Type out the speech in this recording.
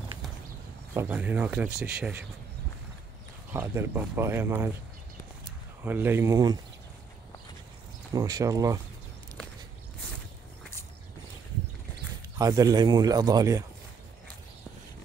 طبعا هناك نفس الشيء، شوف هذا البابايا مع الليمون ما شاء الله. هذا الليمون الأضاليا.